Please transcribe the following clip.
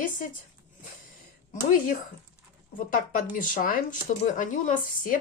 10. Мы их вот так подмешаем, чтобы они у нас все